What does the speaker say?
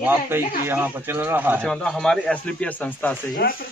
आपका ही यहाँ पर चल रहा है। अच्छा, मतलब हमारे एसलीपीएस संस्था से ही।